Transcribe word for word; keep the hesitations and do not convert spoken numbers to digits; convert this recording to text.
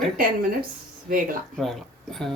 Ten minutes வேகலாம். வேகலாம்.